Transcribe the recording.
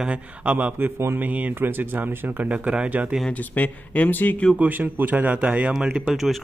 है। अब आपके फ़ोन में ही entrance examination conduct कराए जाते हैं, जिसमें MCQ question पूछा जाता है या मल्टीपल चॉइस।